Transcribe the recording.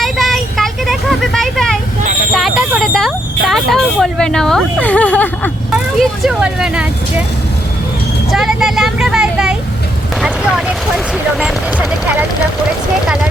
Bye bye, কালকে দেখা হবে, bye bye. Tata করে দাও। টাটাও বলবে না ও, কিচ্ছু বলবে না আজকে। চলো তাহলে আমরা বাই বাই। আজকে অনেকক্ষণ ছিল, ম্যামদের সাথে খেলাধুলা করেছে, কালার।